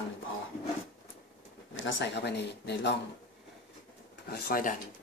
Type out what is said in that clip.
หนึ่งพอ แล้วก็ใส่เข้าไปในร่อง ค่อยๆดัน